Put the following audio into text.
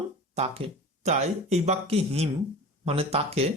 তাকে। তাই এই বাক্যে হিম মানে তাকে।